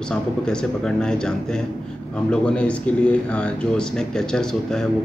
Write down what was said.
सांपों को कैसे पकड़ना है जानते हैं। हम लोगों ने इसके लिए जो स्नेक कैचर्स होता है वो।